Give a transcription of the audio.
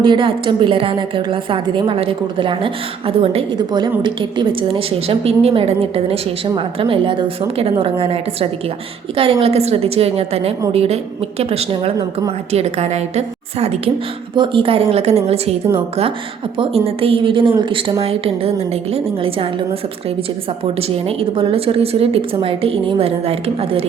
മുടിയുടെ അറ്റം പിളരാനൊക്കെയുള്ള സാധ്യതയും വളരെ കൂടുതലാണ്. അതുകൊണ്ട് ഇതുപോലെ മുടി കെട്ടി വെച്ചതിന് ശേഷം പിന്നി മെടഞ്ഞിട്ടതിന് ശേഷം മാത്രം എല്ലാ ദിവസവും കിടന്നുറങ്ങാനായിട്ട് ശ്രദ്ധിക്കുക. ഈ കാര്യങ്ങളൊക്കെ ശ്രദ്ധിച്ചു കഴിഞ്ഞാൽ തന്നെ മുടിയുടെ മിക്ക പ്രശ്നങ്ങളും നമുക്ക് മാറ്റിയെടുക്കാനായിട്ട് സാധിക്കും. അപ്പോൾ ഈ കാര്യങ്ങളൊക്കെ നിങ്ങൾ ചെയ്ത് നോക്കുക. അപ്പോൾ ഇന്നത്തെ ഈ വീഡിയോ നിങ്ങൾക്ക് ഇഷ്ടമായിട്ടുണ്ട് എന്നുണ്ടെങ്കിൽ നിങ്ങൾ ഈ ചാനലൊന്ന് സബ്സ്ക്രൈബ് ചെയ്ത് സപ്പോർട്ട് ചെയ്യണേ. ഇതുപോലുള്ള ചെറിയ ചെറിയ ടിപ്സുമായിട്ട് ഇനിയും വരുന്നതായിരിക്കും. അതുവരെ.